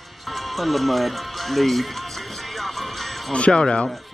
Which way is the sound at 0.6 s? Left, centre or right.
Centre.